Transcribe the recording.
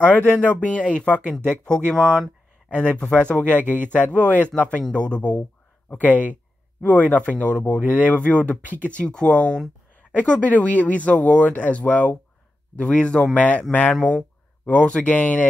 Other than there being a fucking dick Pokemon and the Professor Pokemon Gate said, really it's nothing notable. Okay? Really nothing notable. They revealed the Pikachu clone. It could be the regional Rodent as well. The regional Manimal. We're also getting